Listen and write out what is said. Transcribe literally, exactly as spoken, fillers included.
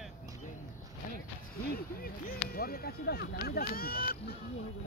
घर के काची बा, नहीं जा सकती।